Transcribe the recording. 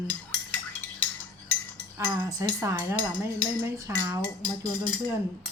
สายๆแล้วล่ะไม่เช้ามาชวนเพื่อนๆ